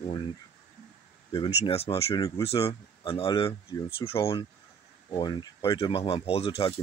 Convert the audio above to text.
Und wir wünschen erstmal schöne Grüße an alle, die uns zuschauen. Und heute machen wir einen Pausetag.